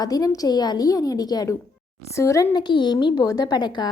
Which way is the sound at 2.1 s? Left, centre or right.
Left.